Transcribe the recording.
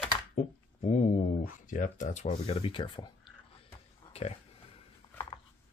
Ooh, yep, that's why we got to be careful. Okay.